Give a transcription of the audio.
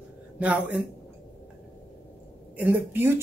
Now, in the future,